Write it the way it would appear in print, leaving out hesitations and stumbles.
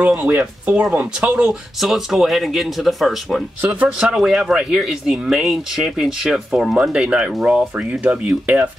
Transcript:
We have four of them total, so let's go ahead and get into the first one. So the first title we have right here is the main championship for Monday Night Raw for UWF.